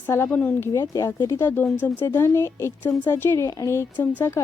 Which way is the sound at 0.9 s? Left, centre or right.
Left.